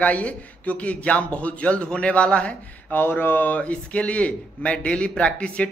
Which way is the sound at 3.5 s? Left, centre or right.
Left.